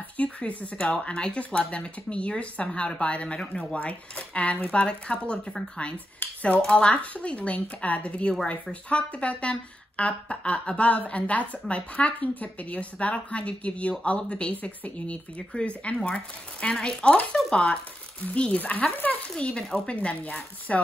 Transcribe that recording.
A few cruises ago, and I just love them. It took me years somehow to buy them. I don't know why. And we bought a couple of different kinds. So I'll actually link the video where I first talked about them up above, and that's my packing tip video. So that'll kind of give you all of the basics that you need for your cruise and more. And I also bought these. I haven't actually even opened them yet. So